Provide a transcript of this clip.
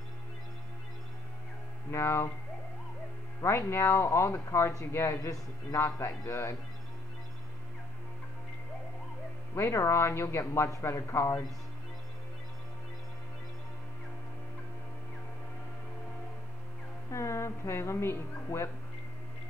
No. Right now, all the cards you get are just not that good. Later on, you'll get much better cards. Okay, let me equip.